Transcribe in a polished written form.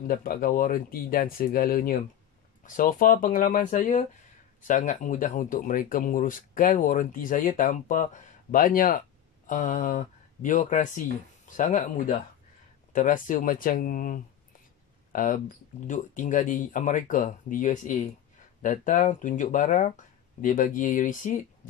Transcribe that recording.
Mendapatkan warranty dan segalanya. So far pengalaman saya sangat mudah untuk mereka menguruskan warranty saya tanpa banyak birokrasi. Sangat mudah. Terasa macam duduk tinggal di Amerika, di USA. Datang, tunjuk barang, dia bagi receipt.